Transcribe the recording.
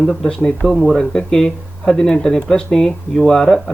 ಒಂದು ಪ್ರಶ್ನೆ ಇತ್ತು 3 ಅಂಕಕ್ಕೆ. 18ನೇ ಪ್ರಶ್ನೆ, you are.